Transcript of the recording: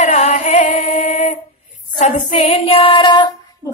है, सबसे न्यारा।